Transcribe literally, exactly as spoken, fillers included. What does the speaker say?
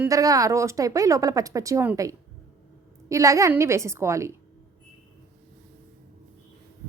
తొందరగా రోస్ట్ అయిపోయి లోపల పచ్చి పచ్చిగా ఉంటాయి. ఇలాగే అన్నీ వేసేసుకోవాలి.